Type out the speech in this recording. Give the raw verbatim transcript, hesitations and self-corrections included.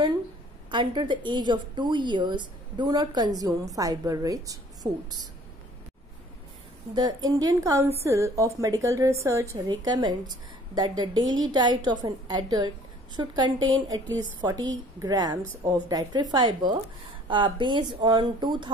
Under the age of two years do not consume fiber-rich foods. The Indian Council of Medical Research recommends that the daily diet of an adult should contain at least forty grams of dietary fiber uh, based on two thousand.